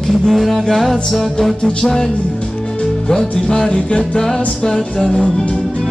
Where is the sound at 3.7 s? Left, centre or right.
Left.